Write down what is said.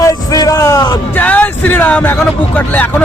শ্রীরাম, জয় শ্রীরাম। এখনো বুক কাটলে এখনো।